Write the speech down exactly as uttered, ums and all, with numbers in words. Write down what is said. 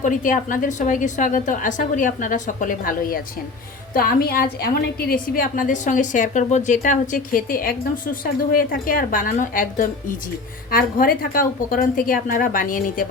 করিতে আপনাদের সবাইকে স্বাগত। আশা করি আপনারা সকলে ভালোই আছেন। তো আমি আজ এমন একটি রেসিপি আপনাদের সঙ্গে শেয়ার করব, যেটা হচ্ছে খেতে একদম সুস্বাদু হয়ে থাকে আর বানানো একদম ইজি, আর ঘরে থাকা উপকরণ থেকে আপনারা বানিয়ে নিতে।